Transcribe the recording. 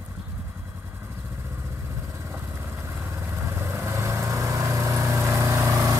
(no speech)